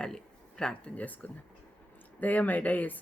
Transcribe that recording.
ప్రార్థన చేసుకుందాం. దయమేడ యేసు.